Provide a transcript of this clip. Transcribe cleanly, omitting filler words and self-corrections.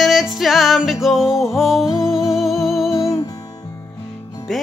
It's time to go home.